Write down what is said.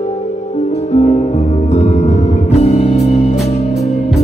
(no speech)